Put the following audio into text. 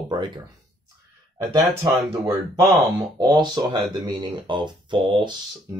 Breaker. At that time, the word bum also had the meaning of false,